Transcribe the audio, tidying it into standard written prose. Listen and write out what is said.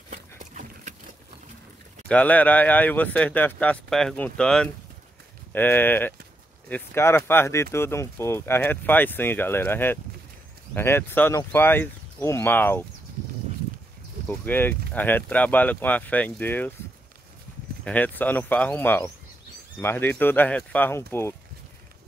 Galera, aí vocês devem estar se perguntando, esse cara faz de tudo um pouco. A gente faz sim, galera. A gente só não faz o mal, porque a gente trabalha com a fé em Deus. A gente só não faz o mal, mas de tudo a gente faz um pouco.